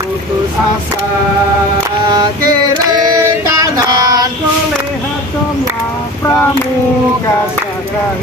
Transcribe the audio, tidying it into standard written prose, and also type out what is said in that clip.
Putus asa. Kiri kanan. Kulihat semua pramuka.